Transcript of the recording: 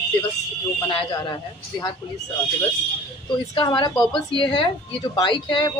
दिवस जो मनाया जा रहा है, बिहार पुलिस दिवस, तो इसका हमारा पर्पस ये है, ये जो बाइक है वो।